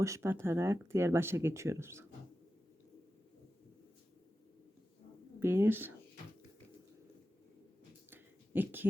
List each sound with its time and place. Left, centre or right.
0.0 s speech: centre
5.4 s speech: centre
8.1 s a sound: centre